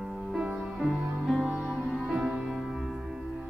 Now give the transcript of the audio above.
(no speech)